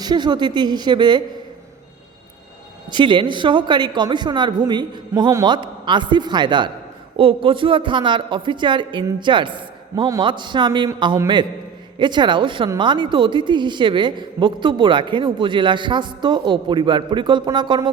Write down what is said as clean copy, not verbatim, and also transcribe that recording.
বিশেষ অতিথি হিসেবে ছিলেন সহকারী কমিশনার ভূমি মোহাম্মদ আসিফ হায়দার ও কচুয়া থানার officer in charge Mohammad Shamim Ahmed. এছাড়াও সম্মানিত অতিথি হিসেবে বক্তব্য রাখেন উপজেলা স্বাস্থ্য ও পরিবার পরিকল্পনা।